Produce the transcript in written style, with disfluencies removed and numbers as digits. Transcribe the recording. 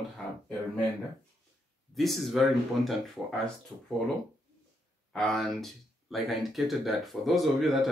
Have a remainder. This is very important for us to follow. And like I indicated that for those of you that